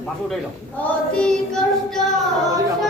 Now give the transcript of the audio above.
অতি কষ্ট।